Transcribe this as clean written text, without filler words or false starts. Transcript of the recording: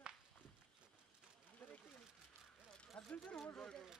Arjun sir, hold, hold.